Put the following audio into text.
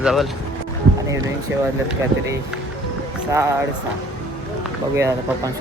जवळ आणि इव्हिनिंगचे वाजलेत काहीतरी 6:30. बघूया आता पप्पांशी.